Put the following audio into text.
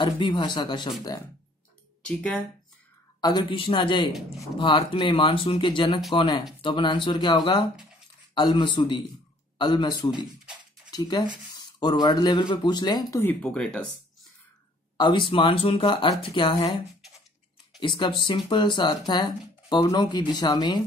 अरबी भाषा का शब्द है। ठीक है, अगर क्वेश्चन आ जाए भारत में मानसून के जनक कौन है, तो अपना आंसर क्या होगा? अल मसूदी, अल मसूदी। ठीक है, और वर्ल्ड लेवल पे पूछ ले तो हिप्पोक्रेटस। अब इस मानसून का अर्थ क्या है? इसका सिंपल सा अर्थ है पवनों की दिशा में।